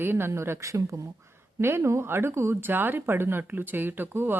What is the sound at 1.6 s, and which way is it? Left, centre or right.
A woman's voice, right.